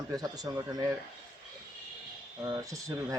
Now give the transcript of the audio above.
প্রিয় ছাত্র সংগঠনের স্বেচ্ছাসেবী ভাই।